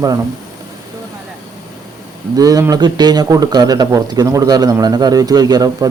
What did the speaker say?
പറയണം. ഇത് നമ്മൾ കിട്ടി കഴിഞ്ഞാൽ കൊടുക്കാറില്ല കേട്ടോ, പുറത്തേക്കൊന്നും കൊടുക്കാറില്ല, നമ്മൾ തന്നെ കറി വെച്ച് കഴിക്കാറ്.